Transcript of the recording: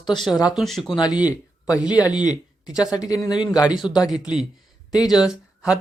शहरातून शिकून आलीये, पहिली आलीये, तिच्यासाठी त्यांनी नवीन गाडीसुद्धा घेतली. तेजस हा.